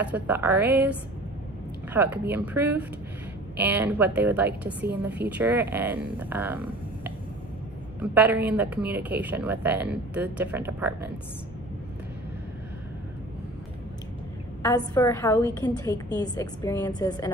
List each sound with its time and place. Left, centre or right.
0.0 s speech: centre
2.0 s speech: centre
4.8 s a woman's voice: right
5.3 s speech: centre
8.0 s speech: centre
14.6 s a woman's voice: centre